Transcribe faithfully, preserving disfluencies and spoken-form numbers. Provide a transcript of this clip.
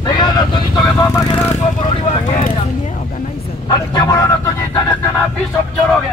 Nĩgetha tũthiĩ tũgĩthomagĩra andũ a bũrũri wa Kenya. Organizer. Na nĩkĩo mũrona tũnyitanĩte na Bishop Njoroge.